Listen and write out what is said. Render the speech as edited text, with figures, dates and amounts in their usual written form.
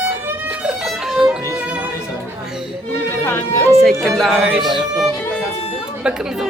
Teşekkürler. Bakın bizim